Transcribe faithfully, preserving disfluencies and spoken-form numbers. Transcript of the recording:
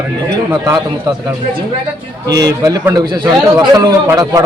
ఇది మా తాత ముత్తాత కాలం నుంచి. ఈ బల్లి పండుగ విశేషం అంటే వర్షాలు పడకపోవడం.